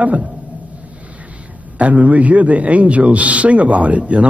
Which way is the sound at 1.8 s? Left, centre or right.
Right.